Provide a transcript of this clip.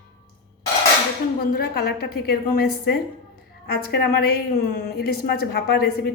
দেখুন বন্ধুরা, কালারটা ঠিক এরকম এসছে। আজকের আমার এই ইলিশ মাছ ভাপার রেসিপি।